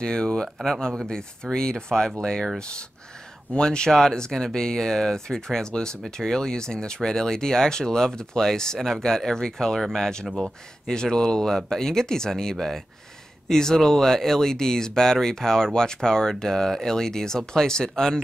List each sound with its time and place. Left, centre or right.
0.0 s speech: centre
3.5 s speech: centre
10.2 s speech: centre
10.9 s speech: centre